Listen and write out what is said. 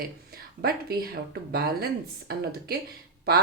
But we have to balance ಅನ್ನೋದಕ್ಕೆ.